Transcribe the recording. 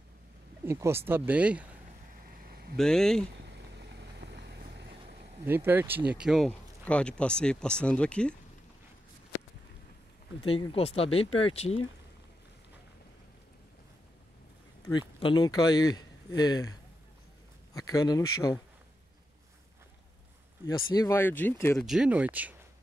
Encostar bem, bem, bem pertinho. Aqui é um carro de passeio passando aqui. Eu tenho que encostar bem pertinho para não cair a cana no chão. E assim vai o dia inteiro, dia e noite.